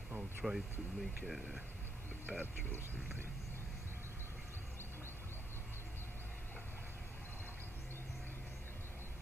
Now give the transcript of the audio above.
I'll try to make a patch or something.